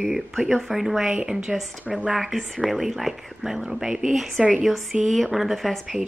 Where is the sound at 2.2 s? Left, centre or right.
Centre.